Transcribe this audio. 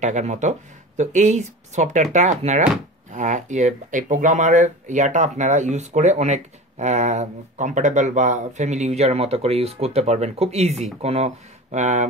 টাকার মতো। তো এই সফটওয়্যারটা আপনারা এই প্রোগ্রামারের ইয়াটা আপনারা ইউজ করে অনেক কমফোর্টেবল বা ফ্যামিলি ইউজারের মতো করে ইউজ করতে পারবেন। খুব ইজি, কোনো।